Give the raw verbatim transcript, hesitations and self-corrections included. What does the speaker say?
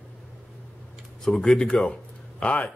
So we're good to go. All right.